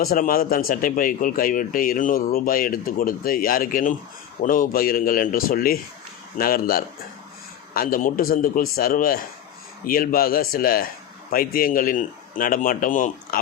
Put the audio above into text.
அவசரமாக தன் சட்டைப்பைக்குள் கைவிட்டு 200 ரூபாய் எடுத்து கொடுத்து, யாருக்கேனும் உணவு பகிருங்கள் என்று சொல்லி நகர்ந்தார். அந்த முட்டு சந்துக்குள் சர்வ இயல்பாக சில பைத்தியங்களின் நடமாட்டமும்.